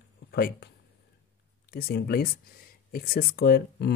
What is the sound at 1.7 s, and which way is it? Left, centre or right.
Speech, left.